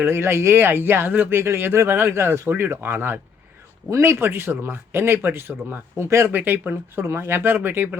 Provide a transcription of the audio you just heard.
இல்லை ஏ ஐயா அதில் போய் கேளு, எதில் வேணாலும் அதை சொல்லிவிடும். ஆனால் உன்னை பற்றி சொல்லுமா, என்னை பற்றி சொல்லுமா? உன் பேரை போய் டைப் பண்ணு சொல்லுமா, என் பேரை போய் டைப் பண்ணு.